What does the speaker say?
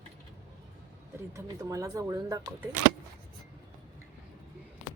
तर इथं मी तुम्हाला जवळून दाखवते.